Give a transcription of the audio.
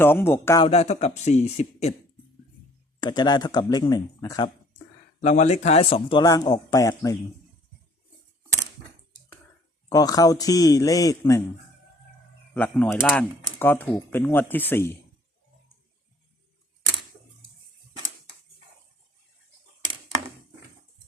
2บวก9ได้เท่ากับ41ก็จะได้เท่ากับเลข1นะครับ รางวัลเลขท้าย2ตัวล่างออก81ก็เข้าที่เลข1หลักหน่วยล่างก็ถูกเป็นงวดที่4